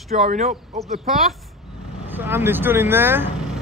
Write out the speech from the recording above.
Drawing up the path. So Andy's done in there.